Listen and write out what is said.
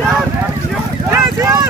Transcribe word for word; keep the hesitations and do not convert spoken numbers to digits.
KCR.